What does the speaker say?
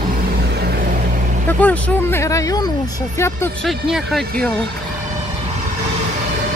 Такой шумный район ужас. Я бы тут жить не хотела.